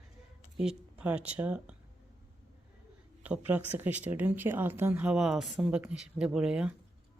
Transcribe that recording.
Bir parça toprak sıkıştırdım ki alttan hava alsın. Bakın şimdi buraya.